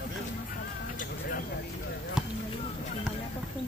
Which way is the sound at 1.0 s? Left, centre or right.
Left.